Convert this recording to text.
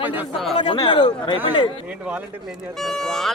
ఏంటి వాలంటీర్లు ఏం చేస్తున్నారు?